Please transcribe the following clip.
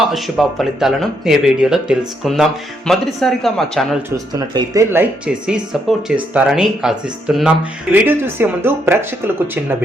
అశుభ ఫలితాలను ఈ వీడియోలో తెలుసుకుందాం. మొదటిసారిగా మా ఛానల్ చూస్తున్నట్లయితే లైక్ చేసి సపోర్ట్ చేస్తారని ఆశిస్తున్నాం. ఈ వీడియో చూసే ముందు ప్రేక్షకులకు చిన్న